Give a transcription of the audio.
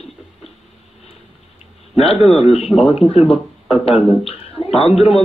Nereden arıyorsun? Balıkesir efendim. Bandırma.